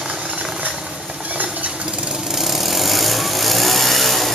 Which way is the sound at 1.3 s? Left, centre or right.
Right.